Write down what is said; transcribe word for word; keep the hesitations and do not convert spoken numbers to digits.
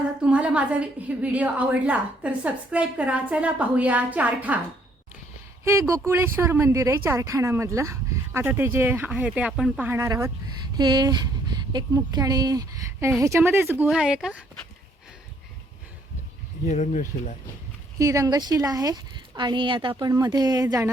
तुम्हाला माझा व्हिडिओ आवडला तर सबस्क्राईब करा. चला पाहूया चारठाण. हे गोकुळेश्वर मंदिर आहे चारठाणामधलं. आता ते जे आहे ते आपण पाहणार आहोत. हे एक मुख्य आणि ह्याच्यामध्येच गुहा आहे का? ही रंगशिला आहे. ही रंगशिला आहे आणि आता आपण मध्ये जाणार.